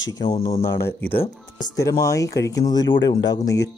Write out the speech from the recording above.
ാവുന്ന ഒന്നാണ് ഇത്. സ്ഥിരമായി കഴിക്കുന്നതിലൂടെ ഉണ്ടാകുന്ന.